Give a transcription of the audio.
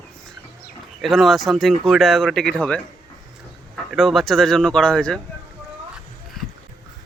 এখানেও সামথিং 20 টাকা করে টিকিট হবে। এটাও বাচ্চাদের জন্য করা হয়েছে।